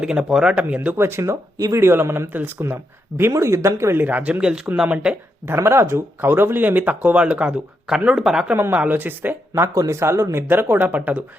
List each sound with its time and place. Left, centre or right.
0.0 s speech: centre
0.8 s a man's voice: right
1.2 s speech: right
1.8 s a man's voice: right
3.3 s speech: right
4.0 s speech: right
5.5 s speech: right; by 8.4 s centre
8.5 s a man's voice: right
9.7 s a man's voice: right
10.0 s a man's voice: right